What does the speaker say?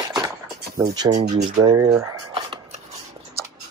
No changes there.